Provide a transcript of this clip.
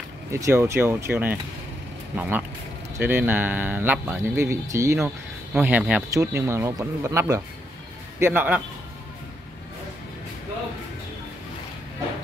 Cái chiều này mỏng lắm, cho nên là lắp ở những cái vị trí nó hẹp hẹp chút nhưng mà nó vẫn lắp được, tiện lợi lắm.